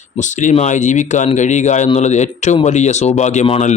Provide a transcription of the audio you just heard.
മുസ്ലിമായി ജീവിക്കാൻ കഴിയുക എന്നുള്ളത് ഏറ്റവും വലിയ സൗഭാഗ്യമാണല്ലോ.